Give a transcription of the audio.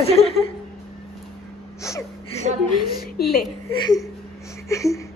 ले।